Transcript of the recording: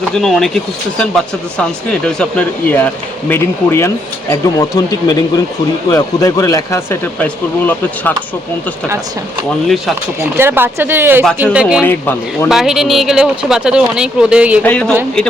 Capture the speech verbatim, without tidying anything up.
জন্য অনেকে খুঁজতেছেন বাচ্চাদের সানস্ক্রিন। এটা হচ্ছে আপনার ইয়া মেড ইন কোরিয়ান, একদম authentic made in Korean, খুরি খুদাই করে লেখা আছে। এটার প্রাইস পড়বে হলো আপনার সাতশো পঞ্চাশ টাকা। আচ্ছা। অনলি সাতশো পঞ্চাশ। যারা বাচ্চাদের স্কিনটাকে বাচ্চাদের অনেক ভালো, অনেক ভালো। বাইরে নিয়ে গেলে হচ্ছে বাচ্চাদের অনেক রোদে ইয়ে করতে হয়। এটা।